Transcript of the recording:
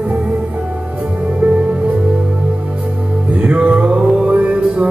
You're always.